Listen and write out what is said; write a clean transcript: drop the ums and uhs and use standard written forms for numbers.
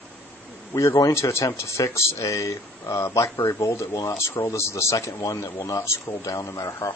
We are going to attempt to fix a BlackBerry Bold that will not scroll. This is the second one that will not scroll down no matter how